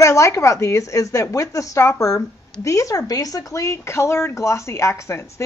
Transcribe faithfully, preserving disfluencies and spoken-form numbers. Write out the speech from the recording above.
What I like about these is that with the stopper, these are basically colored glossy accents. They